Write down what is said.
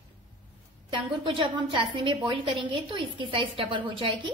अंगूर को जब हम चाशनी में बॉईल करेंगे तो इसकी साइज डबल हो जाएगी।